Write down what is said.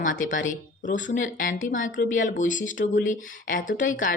কমাতে পারে। রসুনের অ্যান্টিমাইক্রোবিয়াল বৈশিষ্ট্যগুলি এতটাই।